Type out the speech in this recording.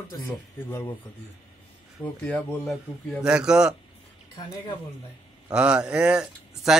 लो, ये गड़बड़ कर दिया। वो क्या बोल रहा है, तू क्या बोल। देखो। खाने का बोल रहा है। हाँ, ये।